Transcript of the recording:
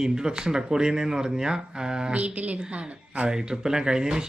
Introduction record ചെയ്യുന്നതെന്ന് പറഞ്ഞാൽ വീട്ടിലിരുന്നാണ്. അതെ, ഈ ട്രിപ്പെല്ലാം കഴിഞ്ഞതിന്.